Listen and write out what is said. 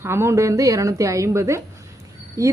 Amount வந்து 250.